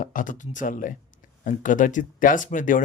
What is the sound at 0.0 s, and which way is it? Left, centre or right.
A man's voice, left.